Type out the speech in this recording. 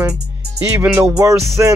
Even the worst sin.